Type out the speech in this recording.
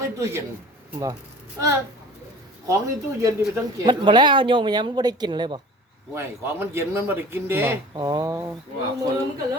ในตู้เย็น บ่ เออของในตู้เย็นที่ไปสังเกต มันบ่แล้วเอาโยงไปยังมันบ่ได้กินเลยบ่ ห่วยของมันเย็นมันบ่ได้กินเด้ บ่อ๋อ มือมันก็เล